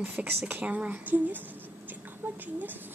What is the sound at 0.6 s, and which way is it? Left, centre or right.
Speech, right.